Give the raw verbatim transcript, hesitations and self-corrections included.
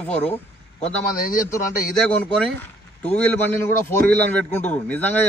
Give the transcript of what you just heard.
Four. కొంతమంది ఏం చేస్తారు అంటే ఇదే కొనుక్కొని టూ వీల్ బండిని కూడా ఫోర్ వీల్ అని పెట్టుకుంటారు. నిజంగా.